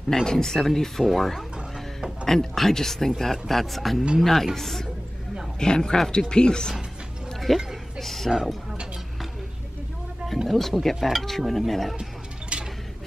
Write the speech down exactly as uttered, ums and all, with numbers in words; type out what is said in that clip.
nineteen seventy-four. And I just think that that's a nice handcrafted piece. Yeah. So, and those we'll get back to in a minute.